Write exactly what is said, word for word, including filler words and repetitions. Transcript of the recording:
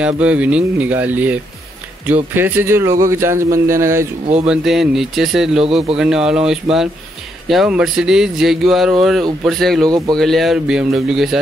यहाँ पे विनिंग निकाल ली है। जो फिर से जो लोगों के चांस बनते हैं ना गाइस, वो बनते हैं नीचे से लोगों को पकड़ने वाला हूँ इस बार। यहाँ पर मर्सिडीज, जैगुआर और ऊपर से एक लोगो पकड़ लिया है और B M W के साथ।